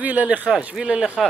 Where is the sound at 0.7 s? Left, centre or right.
Centre.